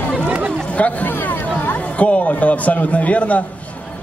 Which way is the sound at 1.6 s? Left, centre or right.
Left.